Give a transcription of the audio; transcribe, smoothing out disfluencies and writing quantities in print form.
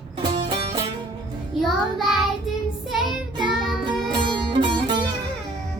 Yol verdim sevdanın.